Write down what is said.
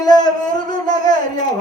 Virudhunagar.